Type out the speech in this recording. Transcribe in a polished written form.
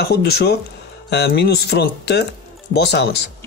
Xuddi shu minus frontni bosamiz.